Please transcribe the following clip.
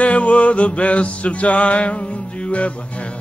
They were the best of times you ever had.